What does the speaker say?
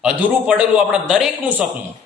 અધૂરું પડેલું આપણા દરેકનું સપનું.